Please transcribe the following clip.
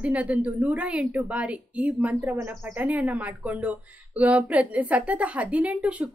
ದಿನದಂದು 108 ಬಾರಿ ಈ ಮಂತ್ರವನ್ನು ಪಠಣೆಯನ್ನು ಮಾಡಿಕೊಂಡು ಸತತ 18.